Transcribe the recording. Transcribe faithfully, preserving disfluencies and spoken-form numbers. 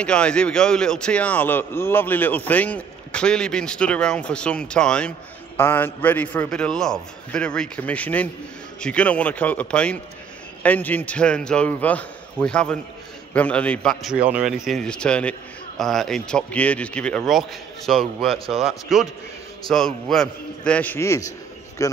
Guys, here we go, little T R, look, lovely little thing. Clearly been stood around for some time and ready for a bit of love, a bit of recommissioning. She's gonna want a coat of paint. Engine turns over. We haven't, we haven't had any battery on or anything. You just turn it, uh, in top gear, just give it a rock. So, uh, so that's good. So, um, there she is. Gonna